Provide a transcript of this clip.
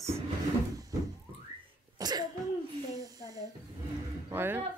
What?